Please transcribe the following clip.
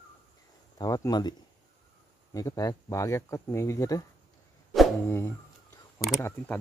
තවත් මදි. මේක පැයක් භාගයක්වත් මේ විදිහට මේ හොඳට අතින්.